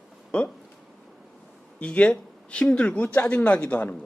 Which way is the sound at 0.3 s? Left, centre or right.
Centre.